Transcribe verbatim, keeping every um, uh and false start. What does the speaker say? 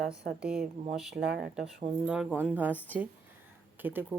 তার সাথে মশলার একটা সুন্দর গন্ধ আসছে, খেতে খুব।